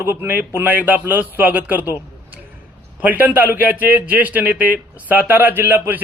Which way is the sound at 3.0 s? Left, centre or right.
Right.